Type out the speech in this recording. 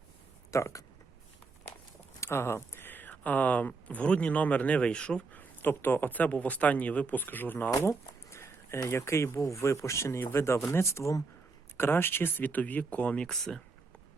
Так. Ага. В грудні номер не вийшов. Тобто, оце був останній випуск журналу, який був випущений видавництвом "Кращі світові комікси".